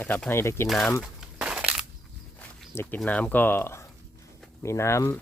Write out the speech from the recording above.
นะครับให้ได้กินน้ำ ได้กินน้ำก็ มีน้ำ